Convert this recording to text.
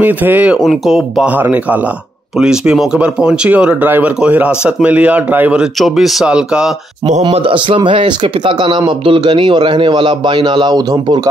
थे, उनको बाहर निकाला। पुलिस भी मौके पर पहुंची और ड्राइवर को हिरासत में लिया। ड्राइवर 24 साल का मोहम्मद असलम है। इसके पिता का नाम अब्दुल गनी और रहने वाला बाईनाला उधमपुर का।